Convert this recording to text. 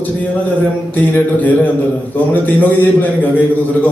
कुछ नहीं है ना, जैसे हम तीन रेडर खेल रहे हैं अंदर, तो हमने तीनों की यही प्लान किया कि एक दूसरे को।